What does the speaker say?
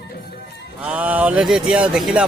Already এতিয়া দেখিলে।